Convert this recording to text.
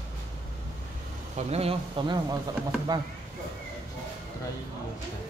ថយម្នេះញោថយម្នេះមកគាត់មកសិនបានត្រីលាសេ។